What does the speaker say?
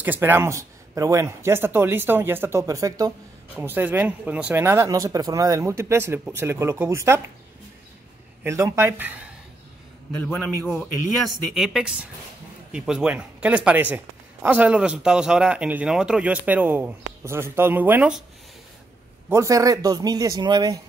Que esperamos. Pero bueno, ya está todo listo, ya está todo perfecto. Como ustedes ven, pues no se ve nada, no se perforó nada del múltiple, se le colocó boost up. El downpipe del buen amigo Elías de Apex. Y pues bueno, ¿qué les parece? Vamos a ver los resultados ahora en el dinamómetro. Yo espero los resultados muy buenos. Golf R 2019.